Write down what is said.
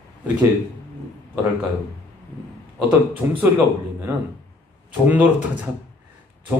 이렇게 뭐랄까요? 어떤 종소리가 울리면은 종노릇하자.